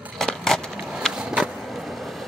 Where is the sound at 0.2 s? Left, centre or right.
Centre.